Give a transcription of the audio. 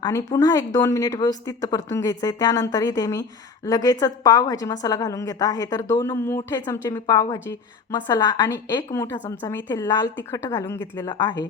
आणि पुन्हा 1-2 मिनिट व्यवस्थित परतून घ्यायचं आहे. त्यानंतर इथे मी लगेचच पावभाजी मसाला घालून घेत आहे. तर 2 मोठे चमचे मी पावभाजी मसाला आणि 1 मोठा चमचा मी इथे लाल तिखट घालून घेतलेलं आहे.